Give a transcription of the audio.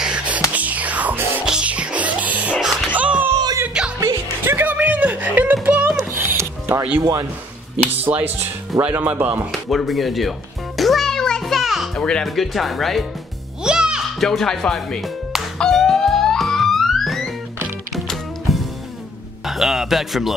Oh, you got me! You got me in the bum! All right, you won. You sliced right on my bum. What are we going to do? Play with it! And we're going to have a good time, right? Yeah! Don't high-five me. Back from